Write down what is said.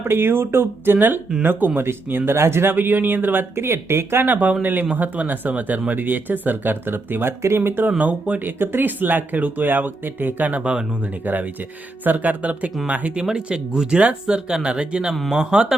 આપણી YouTube channel નકુમરીશની અંદર. આજના વિડીયોની અંદર વાત કરીએ, ટેકાના ભાવને લઈ મહત્વના સમાચાર મળી રહ્યા છે સરકાર તરફથી. વાત કરીએ મિત્રો, 9.31 લાખ ખેડૂતોએ આ વખતે ટેકાના ભાવે નોંધણી કરાવી છે. સરકાર તરફથી એક માહિતી મળી છે, ગુજરાત સરકારના રાજ્યના મહત્તમ.